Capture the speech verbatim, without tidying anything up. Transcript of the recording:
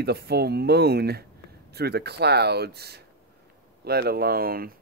The full moon through the clouds, let alone.